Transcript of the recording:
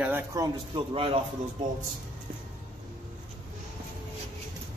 Yeah, that chrome just peeled right off of those bolts.